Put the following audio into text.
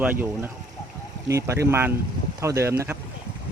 อยู่นะครับ มีปริมาณเท่าเดิมนะครับ